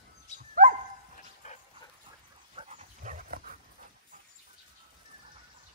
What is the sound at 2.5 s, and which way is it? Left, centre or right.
Dog, centre.